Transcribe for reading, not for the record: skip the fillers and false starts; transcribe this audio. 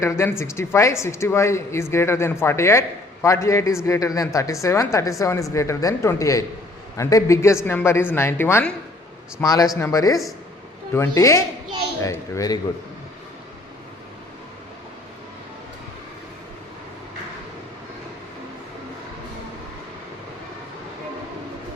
Than 65, 65 is greater than 48, 48 is greater than 37, 37 is greater than 28. అంటే biggest number is 91, smallest number is 28. Very good.